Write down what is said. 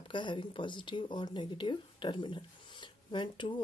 आपका having positive और negative terminal. When two